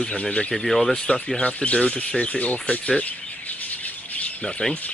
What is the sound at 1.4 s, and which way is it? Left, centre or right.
Speech, left.